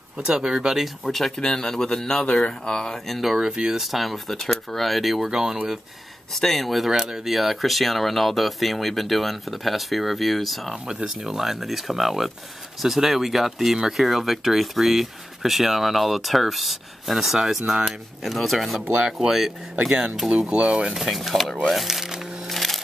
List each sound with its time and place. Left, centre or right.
0.2 s speech: right
0.7 s speech: centre
1.4 s speech: centre
3.1 s speech: centre
3.3 s speech: right
3.8 s speech: centre
5.3 s speech: centre
6.3 s speech: centre
6.9 s speech: centre
7.3 s speech: centre
11.1 s speech: centre
20.3 s speech: right
20.9 s speech: centre
22.5 s music: centre